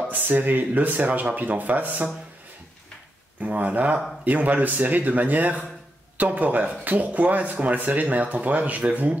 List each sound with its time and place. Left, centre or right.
0.3 s speech: right
3.4 s speech: right